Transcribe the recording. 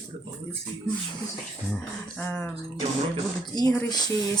Будуть ігри ще є.